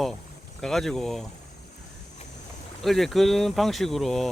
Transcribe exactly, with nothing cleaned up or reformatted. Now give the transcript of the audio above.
가가지고 어제 그런 방식으로.